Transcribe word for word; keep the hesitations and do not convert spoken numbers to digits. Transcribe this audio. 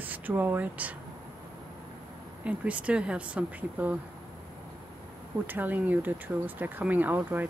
Destroyed. And we still have some people who are telling you the truth. They're coming out right.